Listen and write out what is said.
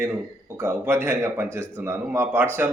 నేను ఒక ఉపాధ్యాయునిగా పనిచేస్తున్నాను. మా పాఠశాల.